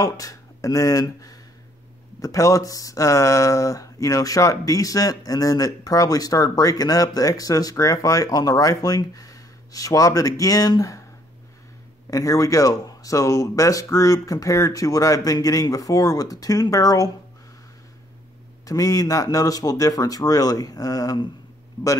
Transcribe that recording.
Out, and then the pellets, you know, shot decent, and then it probably started breaking up the excess graphite on the rifling. Swabbed it again, and here we go. So best group compared to what I've been getting before with the tune barrel. To me, not noticeable difference really. But